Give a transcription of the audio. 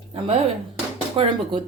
நம்ம குழம்புக்கு.